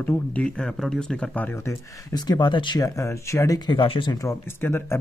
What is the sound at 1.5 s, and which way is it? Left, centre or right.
Speech, left.